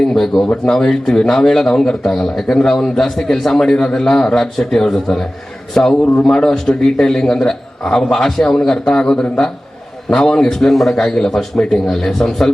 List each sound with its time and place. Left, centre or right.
0.0 s speech: centre
0.4 s speech: left
0.8 s a man's voice: centre